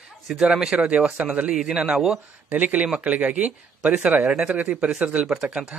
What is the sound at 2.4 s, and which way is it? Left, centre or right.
Speech, right.